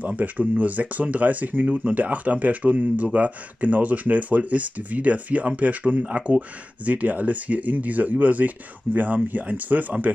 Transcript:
Ampere-Stunden nur 36 Minuten und der 8 Ampere-Stunden sogar genauso schnell voll ist wie der 4 Ampere-Stunden Akku. Seht ihr alles hier in dieser Übersicht. Und wir haben hier einen 12 Ampere.